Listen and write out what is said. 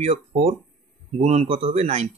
বিয়োগ 4 গুণন কত হবে? 90।